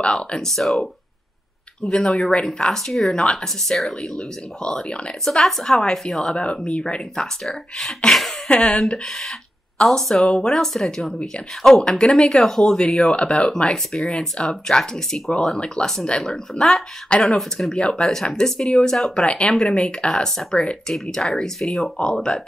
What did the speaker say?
Well. And so even though you're writing faster, you're not necessarily losing quality on it. So that's how I feel about me writing faster. And also, what else did I do on the weekend? Oh, I'm gonna make a whole video about my experience of drafting a sequel and like lessons I learned from that. I don't know if it's gonna be out by the time this video is out, but I am gonna make a separate Debut Diaries video all about